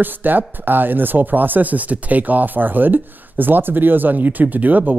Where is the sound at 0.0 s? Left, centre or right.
Right.